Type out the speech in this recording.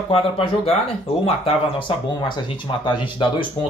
Quadra para jogar, né? Ou matava a nossa bomba, mas se a gente matar, a gente dá 2 pontos.